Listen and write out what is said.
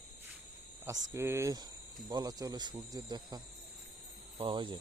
আজকে বলা চলে সূর্যের দেখা পাওয়া যায়।